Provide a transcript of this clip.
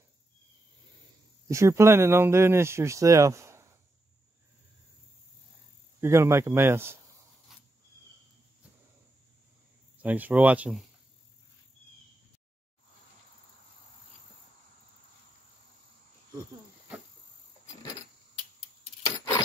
If you're planning on doing this yourself, you're going to make a mess. Thanks for watching.